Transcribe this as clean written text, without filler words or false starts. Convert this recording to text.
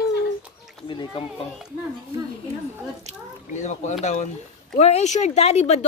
Bili kampang. Hindi na makuha ang dahon. Where is your daddy ba?